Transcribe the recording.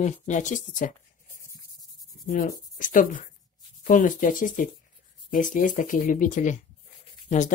Не очистится. Но чтобы полностью очистить, если есть такие любители наждачки.